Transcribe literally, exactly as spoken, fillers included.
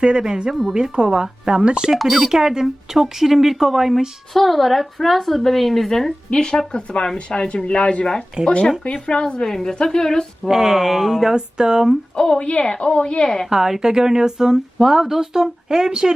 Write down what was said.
Da benziyor mu? Bu bir kova. Ben buna çiçek bile dikerdim. Çok şirin bir kovaymış. Son olarak Fransız bebeğimizin bir şapkası varmış anneciğim, lacivert. Evet. O şapkayı Fransız bebeğimize takıyoruz. Wow. Hey dostum. Oh yeah, oh yeah. Harika görünüyorsun. Wow dostum. Hemşire.